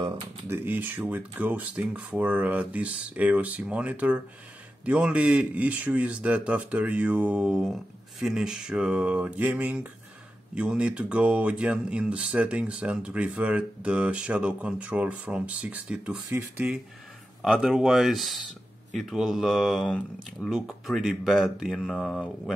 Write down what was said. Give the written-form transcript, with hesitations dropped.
The issue with ghosting for this AOC monitor. The only issue is that after you finish gaming, you will need to go again in the settings and revert the shadow control from 60 to 50. Otherwise, it will look pretty bad in